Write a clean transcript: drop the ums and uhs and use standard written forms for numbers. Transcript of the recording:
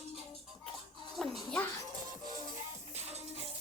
มันยาก